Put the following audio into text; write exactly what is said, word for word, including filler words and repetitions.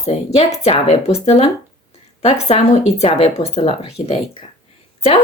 Як ця випустила, так само і ця випустила орхідейка. Ця.